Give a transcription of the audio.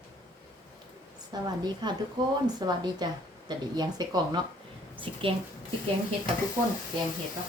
สวัสดีค่ะทุกคน สวัสดีจ้ะ จะได้เอียงใส่กล่องเนาะ สิแกงเห็ดค่ะทุกคน แกงเห็ดเนาะ